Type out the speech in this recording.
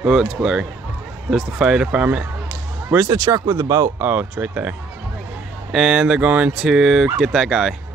Oh, it's blurry. There's the fire department. Where's the truck with the boat? Oh, it's right there. And they're going to get that guy.